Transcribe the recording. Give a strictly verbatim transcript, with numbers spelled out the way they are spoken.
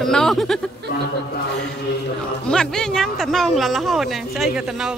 តំណងមាត់វាញ៉ាំតំណងរហូតណាស្អីក៏តំណង។